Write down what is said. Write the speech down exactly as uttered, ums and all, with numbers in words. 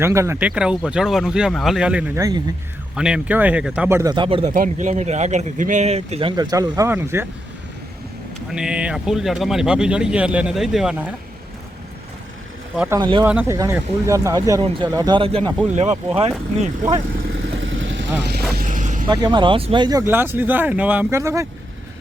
જંગલના ટેકરા ઉપર ચડવાનું છે. અમે હાલી હાલીને જઈએ છીએ અને એમ કહેવાય છે કે તાબડતા તાબડતા ત્રણ કિલોમીટર આગળથી ધીમેથી જંગલ ચાલુ થવાનું છે. અને આ ફૂલ ઝાડ તમારી ભાભી ચડી ગયા એટલે એને દઈ દેવાના છે. તો અટાણે લેવા નથી, કારણ કે ફૂલ ઝાડના હજારો છે, એટલે અઢાર હજારના ફૂલ લેવા પોહાય નહીં, પોહાય? હા, બાકી અમારા હર્ષભાઈ જો ગ્લાસ લીધા છે નવા, આમ કરતો ભાઈ.